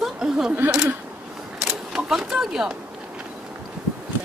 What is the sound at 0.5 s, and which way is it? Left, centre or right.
Speech, right.